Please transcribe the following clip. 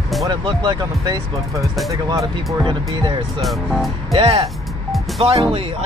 From what it looked like on the Facebook post, I think a lot of people are going to be there, so yeah. Finally, I